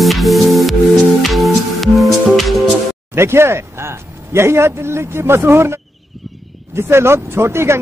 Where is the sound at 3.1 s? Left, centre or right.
Right.